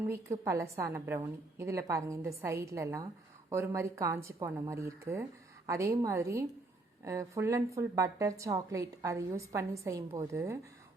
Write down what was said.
Week பழசான brownie. இதில் பாருங்கள், இந்த சைட்லலாம் ஒரு மாதிரி காஞ்சி போன மாதிரி இருக்குது. அதே மாதிரி full and full butter chocolate அதை யூஸ் பண்ணி செய்யும்போது.